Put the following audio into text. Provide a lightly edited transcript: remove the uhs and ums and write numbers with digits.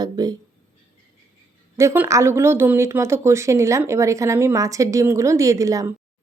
লাগবে। দেখুন, আলুগুলো 2 মিনিট মতো কষিয়ে নিলাম। এবার এখানে আমি মাছের ডিমগুলো দিয়ে দিলাম।